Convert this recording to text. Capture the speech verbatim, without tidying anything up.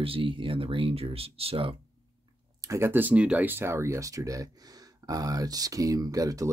Jersey and the Rangers. So I got this new dice tower yesterday. Uh, it just came, got it delivered.